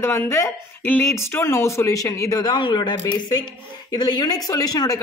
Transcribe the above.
வந்து leads to no solution. இதுதான் உங்களோட பேசிக். இதில் யூனிக் சொல்யூஷனோட.